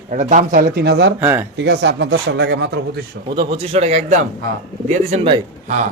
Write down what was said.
এটা দাম চাইলে 3000। হ্যাঁ। ঠিক আছে, আপনার দর্শক লাগে মাত্র 2500। ও তো 2500 টাকা একদম। হ্যাঁ। দিয়ে দিছেন ভাই? হ্যাঁ।